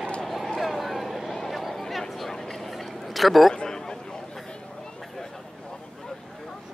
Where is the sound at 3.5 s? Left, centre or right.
Left.